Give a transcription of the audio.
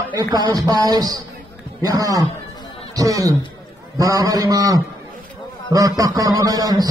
21-22 यहाँ खेल बराबरीमा र टक्करमा गइरहेको।